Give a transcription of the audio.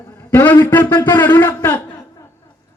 तेव्हा विठ्ठलपंत रडू लागतात.